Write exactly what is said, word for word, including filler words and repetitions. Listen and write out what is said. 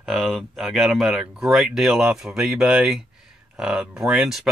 Uh, I got them at a great deal off of eBay. Uh, brand